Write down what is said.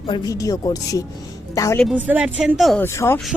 Video করছি। তাহলে বুঝতে পারছেন তো সব।